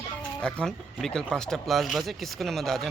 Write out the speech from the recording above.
এখন বিকেল 5টা প্লাস বাজে, কিছুক্ষণের মধ্যে আজান।